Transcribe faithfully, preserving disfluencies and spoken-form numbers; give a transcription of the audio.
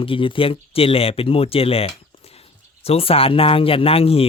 กินอยู่เที่ยงเจแหล่เป็นหมู่เจแหล่ สงสารนางอย่านางหิ